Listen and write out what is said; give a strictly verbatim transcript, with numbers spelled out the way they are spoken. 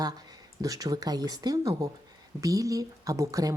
Дощовика їстивного білі або крем.